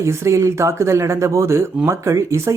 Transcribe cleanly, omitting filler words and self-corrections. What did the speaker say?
இஸ்ரேலில் தாக்குதல் நடந்தபோது மக்கள் இசை